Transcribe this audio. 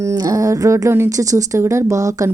రోడ్లో నుంచి చూస్తే కూడా బాగా.